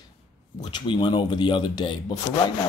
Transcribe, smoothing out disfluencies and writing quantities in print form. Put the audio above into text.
which we went over the other day. But for right now,